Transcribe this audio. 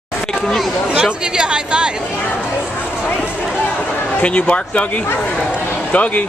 Hey, can you He wants to give you a high five. Can you bark, Dougie? Dougie.